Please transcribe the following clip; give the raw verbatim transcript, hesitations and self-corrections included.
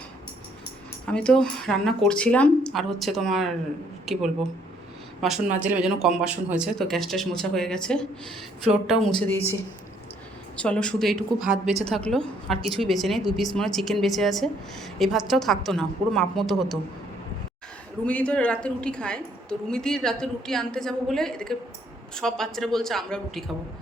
আমি তো রান্না করছিলাম, আর হচ্ছে তোমার কি বলবো, বাসন মাজছিলাম, এই জন্য কম বাসন হয়েছে। তো গ্যাস ট্যাস মোছা হয়ে গেছে, ফ্লোরটাও মুছে দিয়েছি। চলো, শুধু এইটুকু ভাত বেঁচে থাকলো, আর কিছুই বেঁচে নেই। দু পিস মনে হয় চিকেন বেঁচে আছে। এই ভাতটাও থাকতো না, পুরো মাপ মতো হতো। রুমিদি তো রাতে রুটি খায়, তো রুমিদির রাতে রুটি আনতে যাবো বলে এদিকে সব বাচ্চারা বলছে আমরা রুটি খাবো।